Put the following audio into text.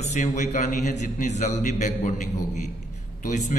Same वही कहानी है, जितनी जल्दी बैक बॉन्डिंग होगी तो इसमें।